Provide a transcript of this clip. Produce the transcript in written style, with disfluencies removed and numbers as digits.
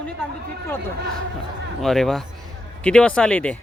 अरे वा, किती वाजता आले इथे?